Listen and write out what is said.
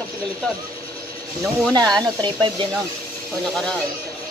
Pinalitan. Nung una, ano, 3.5 din, oh. O nakaraan.